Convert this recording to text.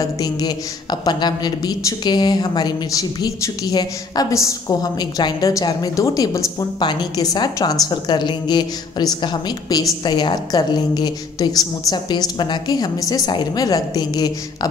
रख देंगे। अब 15 मिनट बीत चुके हैं, हमारी मिर्ची भीग चुकी है। अब इसको हम एक ग्राइंडर जार में 2 टेबलस्पून पानी के साथ ट्रांसफ़र कर लेंगे और इसका हम एक पेस्ट तैयार कर लेंगे। तो एक स्मूथ सा पेस्ट बना के हम इसे साइड में रख देंगे। अब